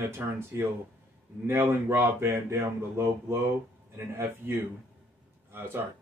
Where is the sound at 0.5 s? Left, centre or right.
Right.